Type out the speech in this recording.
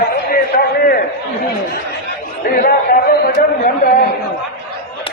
ทุกที่ทุกที่ ลีลาการรบก็ยังเหมือนเดิม